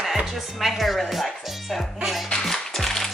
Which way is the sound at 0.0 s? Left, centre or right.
Centre.